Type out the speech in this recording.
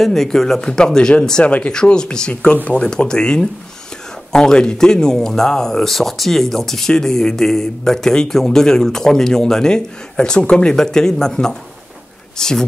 Et que la plupart des gènes servent à quelque chose puisqu'ils codent pour des protéines. En réalité, nous, on a sorti et identifié des bactéries qui ont 2,3 millions d'années. Elles sont comme les bactéries de maintenant. Si vous